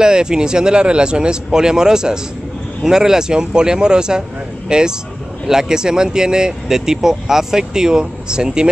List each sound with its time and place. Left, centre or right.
0.0 s speech: centre